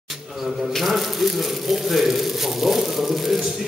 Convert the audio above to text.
Daarna is er een optreden van Loop en dan moet ik even spieken.